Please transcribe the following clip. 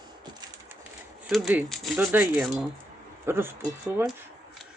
Сюди додаємо розпушувач.